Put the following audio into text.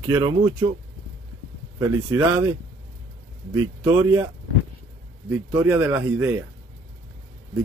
Quiero mucho. Felicidades. Victoria, victoria de las ideas.